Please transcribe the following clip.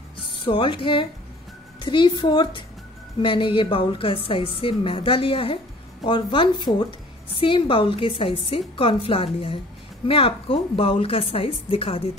Salt है, 3/4 मैंने ये बाउल का साइज से मैदा लिया है और 1/4 सेम बाउल के साइज से कॉर्नफ्लावर लिया है। मैं आपको बाउल का साइज दिखा देती।